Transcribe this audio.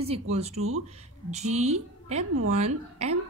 Is equals to G M1 M.